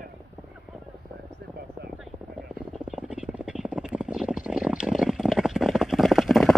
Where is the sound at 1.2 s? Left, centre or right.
Right.